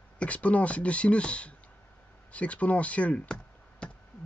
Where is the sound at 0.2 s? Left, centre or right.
Centre.